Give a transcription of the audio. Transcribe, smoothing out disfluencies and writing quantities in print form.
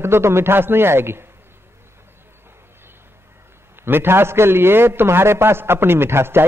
दो तो मिठास नहीं आएगी। मिठास के लिए तुम्हारे पास अपनी मिठास चाहिए।